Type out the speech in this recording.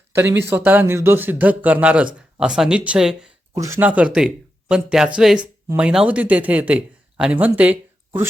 तरी मी स्वतःला निर्दोष सिद्ध करणारच, असा निश्चय कृष्णा करते. पण त्याच वेळेस मैनावती तेथे येते आणि म्हणते, कृष्ण.